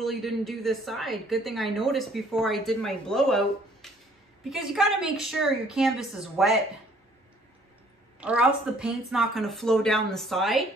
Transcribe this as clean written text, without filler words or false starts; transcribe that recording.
Really didn't do this side. Good thing I noticed before I did my blowout, because you got to make sure your canvas is wet or else the paint's not going to flow down the side.